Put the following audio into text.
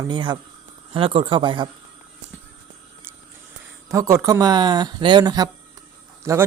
นี้ครับ ให้เรากดเข้าไปครับ พอกดเข้ามาแล้วนะครับ เราก็